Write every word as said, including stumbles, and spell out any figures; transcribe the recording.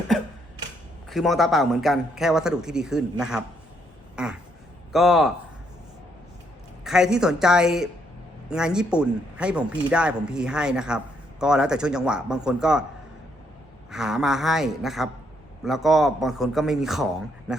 คือมองตาเปล่าเหมือนกันแค่วัสดุที่ดีขึ้นนะครับ อ่ะ ก็ ใครที่สนใจ งานญี่ปุ่นให้ผมพีได้ผมพีให้นะครับ ก็แล้วแต่ช่วงจังหวะ บางคนก็ หามาให้นะครับ แล้วก็บางคนก็ไม่มีของนะ